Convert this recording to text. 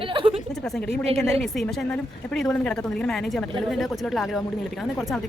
പ്രസംഗിക്കട്ടെ. ഈ മുടി എനിക്ക് എന്തായാലും മിസ് ചെയ്യും. പക്ഷേ എന്നാലും എപ്പോഴും ഇതുപോലെ ഒന്നും കിടക്കത്തൊന്നും ഇങ്ങനെ മാനേജ് ചെയ്യാൻ പറ്റില്ല. പിന്നെ എന്റെ കൊച്ചിലോട്ടുള്ള ആഗ്രഹം മുടി നീളിപ്പിക്കണം. അത് കുറച്ച് നാളത്തേക്ക്.